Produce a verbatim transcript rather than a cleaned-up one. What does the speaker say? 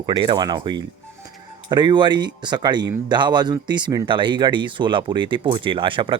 रवाना होईल. रविवारी सकाळी दहा वाजून तीस मिनिटाला ही गाडी सोलापूर येथे पोहोचेल. अशा प्रकारे.